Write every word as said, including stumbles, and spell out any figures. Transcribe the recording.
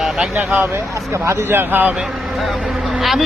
ভাগনা খাওয়াবে, আজকে ভাতিজা খাওয়াবে। আমি।